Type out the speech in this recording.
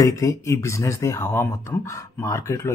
అయితే ఈ business they హవా మొత్తం మార్కెట్లో.